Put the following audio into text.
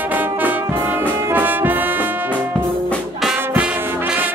(no speech)